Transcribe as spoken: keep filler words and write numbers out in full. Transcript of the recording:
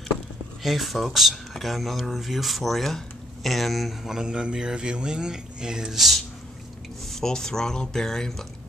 Hey folks, I got another review for you, and what I'm going to be reviewing is Full Throttle Berry.